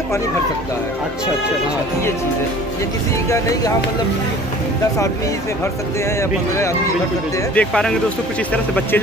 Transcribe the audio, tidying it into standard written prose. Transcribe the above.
पानी भर सकता है। अच्छा। हाँ, ये चीज़ है, ये किसी का नहीं कि हाँ मतलब 10 आदमी इसमें भर सकते हैं या 15 आदमी भर सकते हैं। देख पा रहे होंगे दोस्तों कुछ इस तरह से बच्चे।